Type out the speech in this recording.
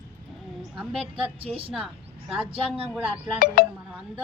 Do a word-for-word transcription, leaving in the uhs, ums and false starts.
అంబేద్కర్ చేసిన రాజ్యాంగం కూడా అట్లాంటిదని మనం అందరం.